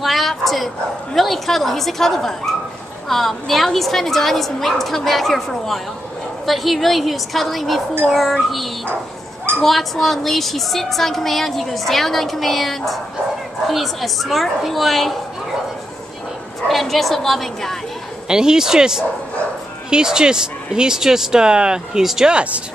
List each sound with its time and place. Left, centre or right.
0.0 s a sound: centre
1.1 s a woman's voice: centre
16.6 s a woman's voice: centre
18.3 s speech: centre
22.3 s speech: right